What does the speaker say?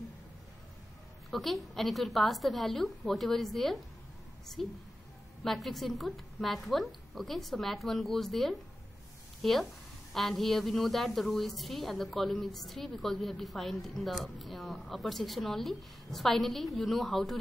Okay, and it will pass the value whatever is there. See, matrix input mat1. Okay, so mat1 goes there here, and here we know that the row is 3 and the column is 3 because we have defined in the upper section only. So finally, you know how to